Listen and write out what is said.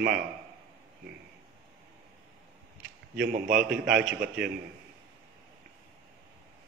មកយើងបង្វិលទិសដៅជីវិតយើងមក។